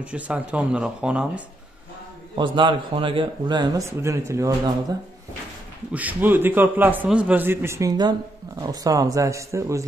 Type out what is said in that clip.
Uchun sal temniroq xonamiz. Hozir narigi xonaga ulaymiz удлинитель yordamida. Ushbu dekor plastimiz 170 mingdan ustalarimiz aytishdi.